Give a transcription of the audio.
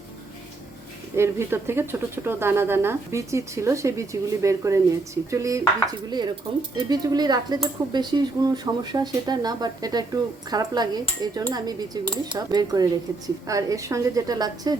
এর ভিতর থেকে ছোট ছোট দানা দানা বিচি ছিল, সেই বিচিগুলি বের করে নিয়েছি। অ্যাকচুয়ালি বিচিগুলি এরকম, এই বিচিগুলি রাখলে যে খুব বেশি কোনো সমস্যা সেটা না, বাট এটা একটু খারাপ লাগে, এই জন্য আমি বিচিগুলি সব বের করে রেখেছি। আর এর সঙ্গে যেটা লাগছে